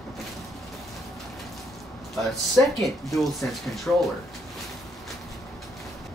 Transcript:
A second DualSense controller.